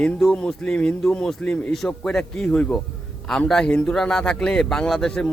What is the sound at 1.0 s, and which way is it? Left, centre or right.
A man's voice, centre.